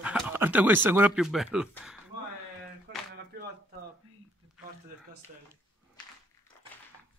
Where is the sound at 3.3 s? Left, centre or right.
Right.